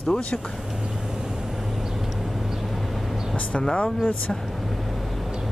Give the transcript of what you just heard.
Дочек останавливается.